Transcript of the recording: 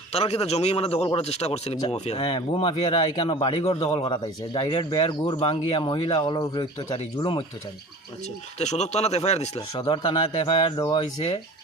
তারা কি জমি মানে দখল করার চেষ্টা করছেন ভূ মাফিয়া? হ্যাঁ, ভূ মাফিয়ারা এখানে বাড়িঘর দখল করা তাইছে, ডাইরেক্ট বের গুড় বাঙ্গিয়া মহিলা হলের উপরে অত্যাচারী, জুলুম অত্যাচারী। আচ্ছা, তো সদর থানাতে এফআইআর দিছিল? সদর থানায় এফআইআর দেওয়া হয়েছে।